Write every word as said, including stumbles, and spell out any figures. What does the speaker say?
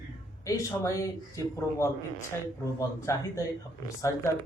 এই সময়ে যে প্রবল ইচ্ছায়, প্রবল চাহিদায় আপনি সাজদা।